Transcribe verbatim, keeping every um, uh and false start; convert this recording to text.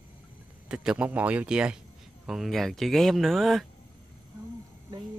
Tích cực móc mồi vô chị ơi. Còn giờ chơi game nữa. Không, đi.